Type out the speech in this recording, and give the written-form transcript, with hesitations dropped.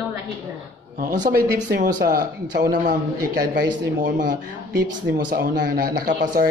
Lahi na. Oh, unsa may tips nimo sa una, ma'am, i-advise nimo or mga tips nimo sa una na nakapasar?